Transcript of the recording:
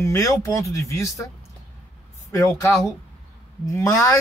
No meu ponto de vista, é o carro mais